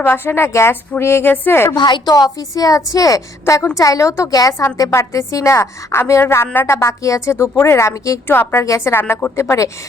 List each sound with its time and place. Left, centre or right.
0.0 s a woman's voice: left
2.0 s a woman's voice: left
3.4 s a woman's voice: left
4.9 s a woman's voice: left
8.5 s a woman's voice: left
8.8 s a woman's voice: left